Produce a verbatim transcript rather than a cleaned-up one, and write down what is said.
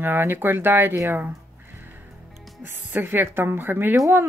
Николь Дайри с эффектом хамелеона.